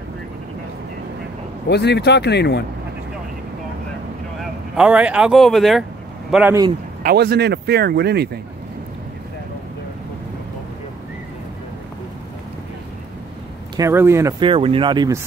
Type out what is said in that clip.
I wasn't even talking to anyone. I'm just telling you, you can go over there. You don't have. All right, I'll go over there. But I mean, I wasn't interfering with anything. Can't really interfere when you're not even